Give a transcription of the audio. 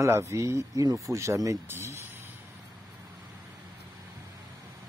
Dans la vie, il ne faut jamais dire.